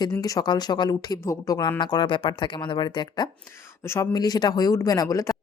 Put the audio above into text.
সেদিনকে সকাল সকাল উঠে ভোগ টোগ রান্না করার ব্যাপার থাকে আমাদের বাড়িতে একটা, তো সব মিলিয়ে সেটা হয়ে উঠবে না বলে।